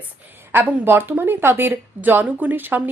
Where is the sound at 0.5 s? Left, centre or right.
Right.